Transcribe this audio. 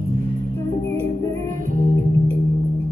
(no speech)